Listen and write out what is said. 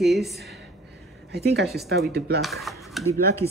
I think I should start with the black. The black is